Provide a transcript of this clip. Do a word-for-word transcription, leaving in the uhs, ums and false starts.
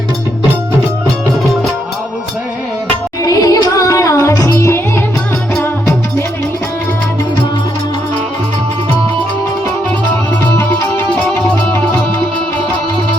આવશે. વાળા છીએ માતા મેલડીના દીવાના.